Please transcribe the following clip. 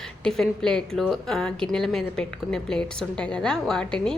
Tiffin ప్లేట్లు, గిన్నెల మీద పెట్టుకునే ప్లేట్స్ ఉంటాయి కదా, వాటిని.